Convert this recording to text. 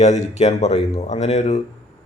ചെയ്യാതിരിക്കാൻ പറയുന്നു. അങ്ങനെ ഒരു.